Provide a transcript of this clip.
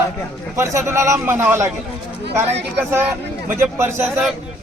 प्रशासनाला म्हणावं लागेल, कारण की कसं म्हणजे प्रशासक.